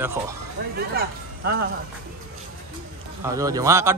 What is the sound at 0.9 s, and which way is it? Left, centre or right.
Speech, right.